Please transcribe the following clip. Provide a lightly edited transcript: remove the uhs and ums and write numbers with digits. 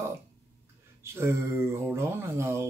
So hold on and I'll